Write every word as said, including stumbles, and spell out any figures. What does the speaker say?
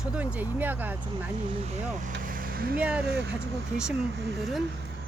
저도 이제 임야가 좀 많이 있는데요. 임야를 가지고 계신 분들은